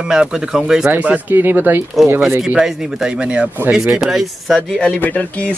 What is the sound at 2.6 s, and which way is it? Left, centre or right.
Speech, centre.